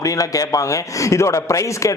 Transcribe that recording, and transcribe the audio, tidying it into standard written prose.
அப்படின்லாம் கேட்பாங்க. இதோட பிரைஸ்.